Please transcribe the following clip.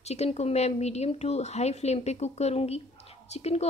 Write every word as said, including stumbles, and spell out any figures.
Chicken को मैं medium to high flame पे कुक करूँगी। चिकन को।